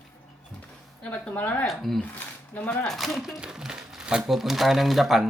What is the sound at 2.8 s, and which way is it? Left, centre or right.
Speech, centre.